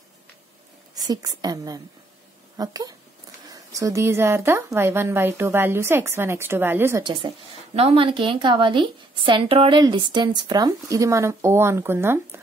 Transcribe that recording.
6 mm. Okay, so these are the y1 y2 values, x1 x2 values వచ్చేసాయి. Now మనకి ఏం కావాలి? Centroidal distance from, ఇది మనం ఓ అనుకుందాం.